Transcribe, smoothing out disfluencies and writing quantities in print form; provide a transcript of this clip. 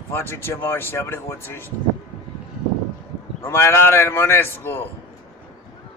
Face ceva ăștia, bre, hoții ăștia. Nu mai rar Ermănescu.